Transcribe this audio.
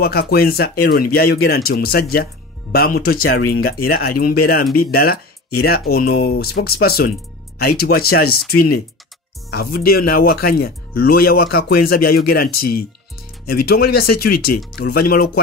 Wa Kakwenza Aaron byayogera nti omusajja bamutorturinga era ali mu mbeera mbi ddala. Era ono spokesperson ayitibwa Charles Twine avuddeyo n'awakanya looya wa Kakwenza byayogera nti ebitongole bya security oluvannyuma lw'okukwata.